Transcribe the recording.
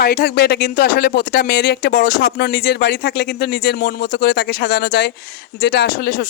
বাড়ি থাকবে, এটা কিন্তু আসলে প্রতিটা মেয়েরই একটা বড় স্বপ্ন। নিজের বাড়ি থাকলে কিন্তু নিজের মন মতো করে তাকে সাজানো যায়, যেটা আসলে।